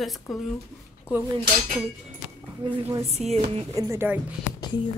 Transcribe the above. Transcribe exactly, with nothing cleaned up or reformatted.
This glue, glow in dark glue. I really want to see it in, in the dark. Can you?